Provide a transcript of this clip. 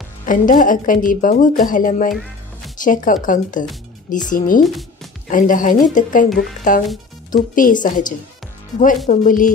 Anda akan dibawa ke halaman checkout counter. Di sini, anda hanya tekan butang to pay sahaja. Buat pembeli.